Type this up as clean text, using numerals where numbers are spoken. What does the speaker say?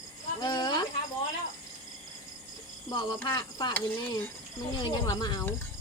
เออ ไปหาหมอแล้ว บอกว่าผ้าฝ้าเป็นแน่ มันเงยยังละมาเอา